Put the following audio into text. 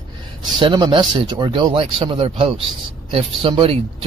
Send them a message or go like some of their posts. If somebody